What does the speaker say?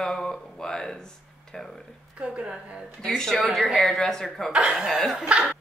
Was Toad. Coconut head. You showed your hairdresser coconut head.